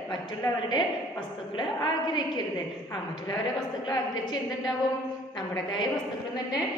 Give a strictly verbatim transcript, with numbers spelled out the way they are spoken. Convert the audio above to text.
മറ്റുള്ളവരുടെ വസ്തുക്കളെ ആഗ്രഹിക്കരുത്. ആ മറ്റുള്ളവരുടെ വസ്തുക്കളെ ആഗ്രഹിച്ച് എന്തുണ്ടാവും? നമ്മുടേതായ വസ്തുക്കൾ തന്നെ.